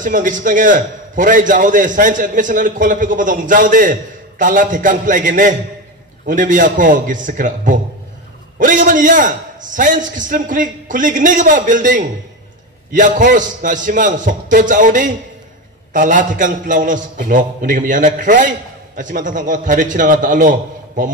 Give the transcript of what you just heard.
Na·simang gisik nange poraijaode, science admission-ani qualify-koba dongjaode, tala tekangpilaigene. Uni iako gisik ra·bo. Uni gimin ia science stream kulignigipa building, ia course na·simang sokdojaode, tala tekangpilaona sokgnok. Uni gimin iana krai, na·simang an·tangtangko tarichina anga da·alo.